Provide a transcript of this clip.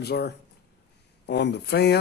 Are on the fan.